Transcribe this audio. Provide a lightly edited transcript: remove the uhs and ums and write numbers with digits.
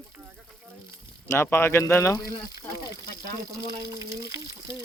Napakaganda, no? Tagdahan ko muna yung ko kasi.